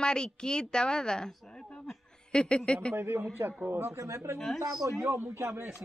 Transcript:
Mariquita, ¿verdad? Se han perdido muchas cosas. Lo que me he preguntado yo muchas veces.